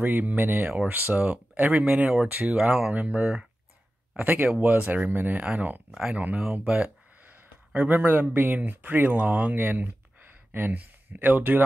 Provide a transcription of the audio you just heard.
Every minute or so, every minute or two, I don't remember. I think it was every minute. I don't know, but I remember them being pretty long, and it'll do that.